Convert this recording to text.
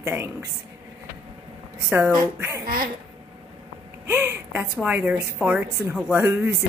things. So that's why there's farts and hellos.